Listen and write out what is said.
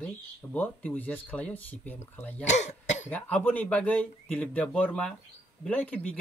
Bo TUJS khlaio, CPM khlaiya. Hingkhe aboni bagwi Dilip Debbarma belai khe.